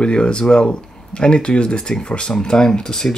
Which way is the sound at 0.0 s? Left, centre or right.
Left.